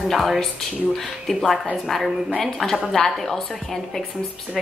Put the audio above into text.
To the Black Lives Matter movement. On top of that, they also handpicked some specific